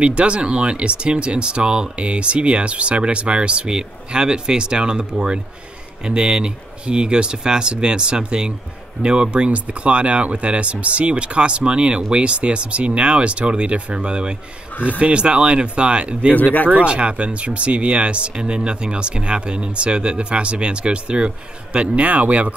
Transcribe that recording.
What he doesn't want is Tim to install a CVS with Cyberdex Virus Suite, have it face down on the board, and then he goes to fast advance something. Noah brings the Clot out with that SMC, which costs money and it wastes the SMC. Now is totally different, by the way. To finish that line of thought, then the purge happens from CVS, and then nothing else can happen. And so the fast advance goes through. But now we have a